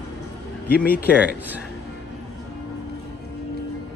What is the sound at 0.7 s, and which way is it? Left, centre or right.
Speech, left.